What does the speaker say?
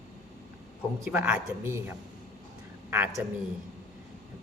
ผมคิดว่าอาจจะมีครับ อาจจะมี